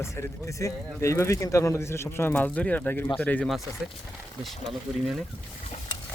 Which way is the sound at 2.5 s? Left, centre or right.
Centre.